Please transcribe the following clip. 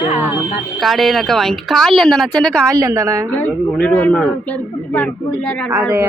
കടയിൽ നിന്നൊക്കെ വാങ്ങിക്കും. കാലിലെന്താണ് അച്ഛന്റെ കാലിലെന്താണ്? അതെ.